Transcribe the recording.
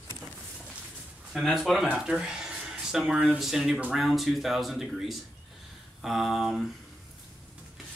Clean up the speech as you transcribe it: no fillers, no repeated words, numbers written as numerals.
And that's what I'm after, somewhere in the vicinity of around 2,000 degrees.